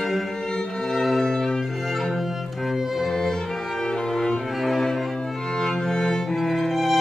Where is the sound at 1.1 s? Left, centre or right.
Centre.